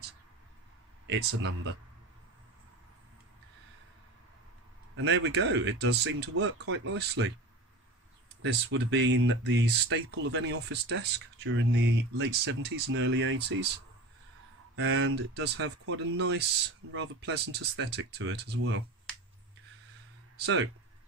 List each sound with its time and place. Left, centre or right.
1.0 s speech: right
4.9 s speech: right
8.4 s speech: right
14.8 s speech: right
20.3 s speech: right